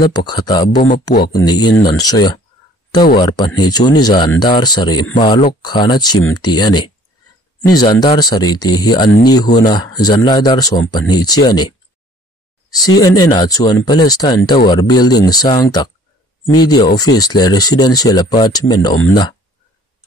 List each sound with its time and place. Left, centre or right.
0.0 s speech: centre